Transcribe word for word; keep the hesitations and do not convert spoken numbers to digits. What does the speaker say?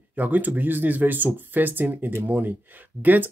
You are going to be using this very soap first thing in the morning. Get